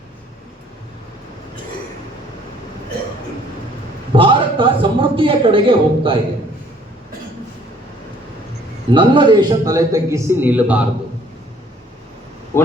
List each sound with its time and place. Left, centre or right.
4.1 s a man's voice: centre
8.9 s a man's voice: centre
12.5 s speech: centre